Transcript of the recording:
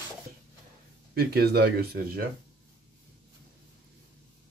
Bir kez daha göstereceğim.